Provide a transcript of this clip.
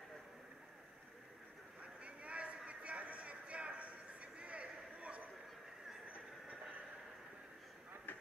Обменяйся ты тянущая в тянущую, себе и пушку.